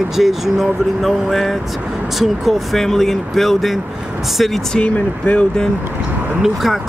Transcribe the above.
Jiz, you already know that. TuneCore family in the building, City team in the building, the New Cock.